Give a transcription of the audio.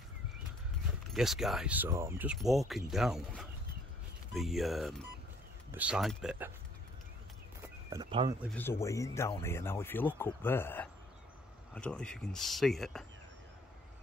Yes guys, so I'm just walking down the side bit, and apparently there's a way in down here. Now if you look up there, I don't know if you can see it.